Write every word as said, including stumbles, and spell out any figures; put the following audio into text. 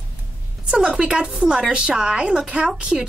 So look, we got Fluttershy. Look how cute.